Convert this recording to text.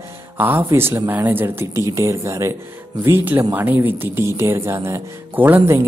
ஆஃபீஸில் மேனேஜர் திட்டிக்கிட்டே இருக்காரு, வீட்டில் மனைவி திட்டிக்கிட்டே இருக்காங்க, குழந்தைங்க.